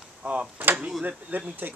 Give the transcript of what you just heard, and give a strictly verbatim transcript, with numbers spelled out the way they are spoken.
Uh, let me let, let me take.